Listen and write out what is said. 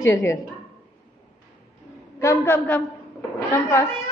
Yes. Come, come, come. Come fast.